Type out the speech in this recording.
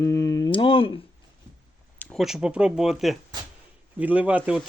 Ну, хочу попробувати відливати от.